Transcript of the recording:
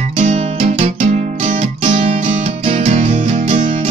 (no speech)